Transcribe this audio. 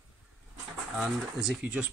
And as if you just